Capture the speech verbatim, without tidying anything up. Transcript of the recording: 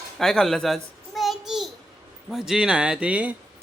काय खाल्लंस आज? भजी. भाजी नाही ती.